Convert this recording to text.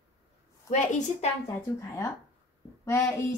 왜 이 식당 자주 가요? 왜 이